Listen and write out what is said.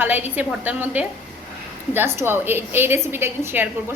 ফালাই দিছে ভর্তার মধ্যে, জাস্ট ওয়াও। এই রেসিপিটা একদিন শেয়ার করবো।